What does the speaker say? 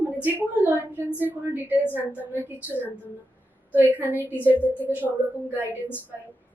মানে যে কোনো ল এন্ট্রান্সের কোনো ডিটেলস জানতাম না, কিচ্ছু জানতাম না। তো এখানে টিচারদের থেকে সব রকম গাইডেন্স পাই।